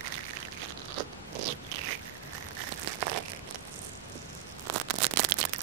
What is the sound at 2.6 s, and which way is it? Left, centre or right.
Crumpling, right.